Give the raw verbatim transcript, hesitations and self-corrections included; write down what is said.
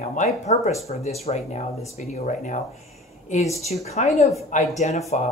Now, my purpose for this right now, this video right now, is to kind of identify